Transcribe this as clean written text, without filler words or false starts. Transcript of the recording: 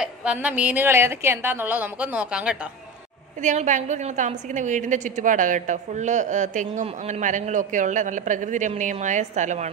വന്ന മീനുകൾ ഏതൊക്കെയാണ് എന്താണെന്നുള്ളത് നമുക്ക് നോക്കാം കേട്ടോ. ഇത് ഞങ്ങൾ ബാംഗ്ലൂർ ഞങ്ങൾ താമസിക്കുന്ന വീടിന്റെ ചുറ്റുപാടാണ് കേട്ടോ. ഫുള്ള് തെങ്ങും അങ്ങനെ മരങ്ങളും ഒക്കെയുള്ള നല്ല പ്രകൃതി രമണീയമായ സ്ഥലമാണ്.